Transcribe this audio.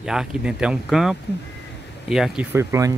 E aqui dentro é um campo. E aqui foi